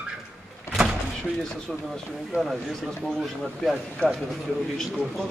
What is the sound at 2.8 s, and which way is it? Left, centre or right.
Speech, centre.